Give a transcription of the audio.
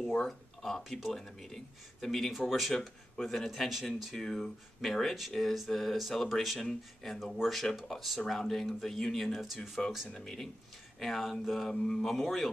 For people in the meeting. The meeting for worship with an attention to marriage is the celebration and the worship surrounding the union of two folks in the meeting. And the memorial